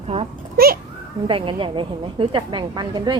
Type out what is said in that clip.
ครับ มันแบ่งกันใหญ่เลยเห็นไหมรู้จักแบ่งปันกันด้วย